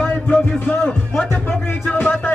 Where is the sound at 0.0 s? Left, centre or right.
Left.